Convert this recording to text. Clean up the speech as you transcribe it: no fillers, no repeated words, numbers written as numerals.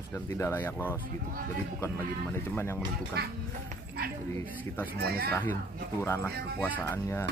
Dan tidak layak lolos gitu. Jadi bukan lagi manajemen yang menentukan. Jadi kita semuanya serahin, itu ranah kekuasaannya.